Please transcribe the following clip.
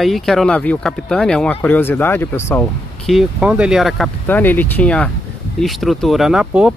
Aí que era o navio Capitânia, uma curiosidade, pessoal, que quando ele era Capitânia, ele tinha estrutura na popa.